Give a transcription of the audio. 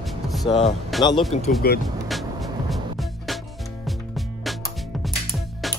It's not looking too good.